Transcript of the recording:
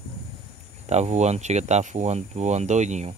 Tá voando, chega, tá voando, voando doidinho.